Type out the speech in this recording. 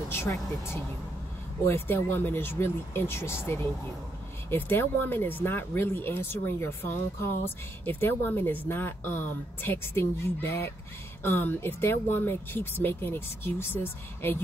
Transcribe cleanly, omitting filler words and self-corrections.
Attracted to you, or if that woman is really interested in you. If that woman is not really answering your phone calls, if that woman is not texting you back, if that woman keeps making excuses and